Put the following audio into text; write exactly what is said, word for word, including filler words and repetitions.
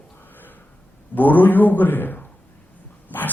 뭐로 유혹을 해요?